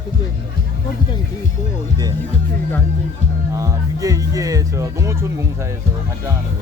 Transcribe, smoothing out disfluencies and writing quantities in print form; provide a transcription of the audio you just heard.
그게 펌프장이 돼 있고 예. 200주의가 앉아 있다. 아, 그게 이게 저 농어촌 공사에서 관장하는.